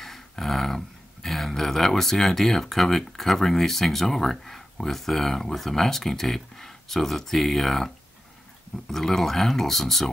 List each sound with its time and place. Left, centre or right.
0.0 s speech: centre